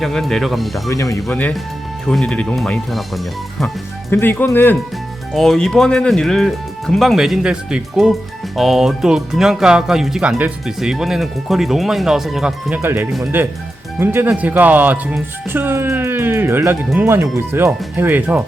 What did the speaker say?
은 내려갑니다. 왜냐면 이번에 좋은 애들이 너무 많이 태어났거든요. 근데 이거는 이번에는 이를 금방 매진될 수도 있고 또 분양가가 유지가 안 될 수도 있어요. 이번에는 고퀄이 너무 많이 나와서 제가 분양가를 내린 건데, 문제는 제가 지금 수출 연락이 너무 많이 오고 있어요. 해외에서.